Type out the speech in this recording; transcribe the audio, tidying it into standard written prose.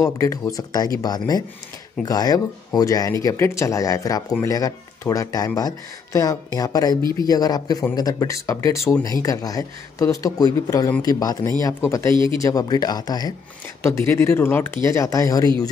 Update हो सकता है कि बाद में गायब हो जाए, यानी कि अपडेट चला जाए, फिर आपको मिलेगा थोड़ा टाइम बाद। तो यहाँ पर अभी भी अगर आपके फ़ोन के अंदर अपडेट शो नहीं कर रहा है तो दोस्तों कोई भी प्रॉब्लम की बात नहीं है। आपको पता ही है कि जब अपडेट आता है तो धीरे धीरे रोल आउट किया जाता है हर यूजर।